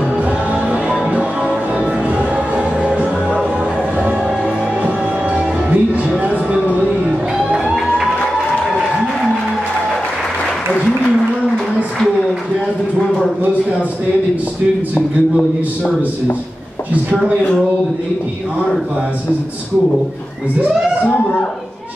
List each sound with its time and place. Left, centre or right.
0.7 s music: right
4.8 s music: right
6.2 s a sound: right
7.1 s music: centre